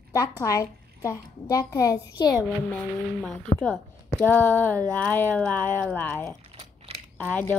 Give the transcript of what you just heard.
That class skin with many monkey control. Liar, liar, liar. I don't.